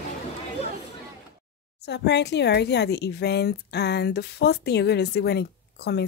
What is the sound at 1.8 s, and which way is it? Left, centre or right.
Speech, left.